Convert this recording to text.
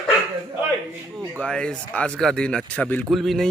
तो गाइस आज का दिन अच्छा बिल्कुल भी नहीं।